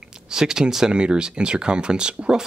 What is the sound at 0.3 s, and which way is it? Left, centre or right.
Speech, centre.